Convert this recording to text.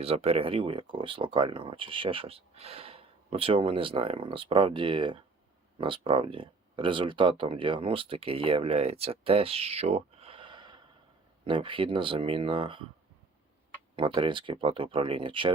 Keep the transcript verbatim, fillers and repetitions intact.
За перегріву якогось локального чи ще щось. Ну, цього ми не знаємо. Насправді, насправді, результатом діагностики є те, що необхідна заміна материнської плати управління. Через